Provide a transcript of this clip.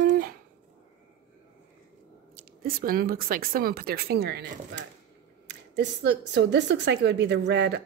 This one looks like someone put their finger in it, but this looks like it would be the red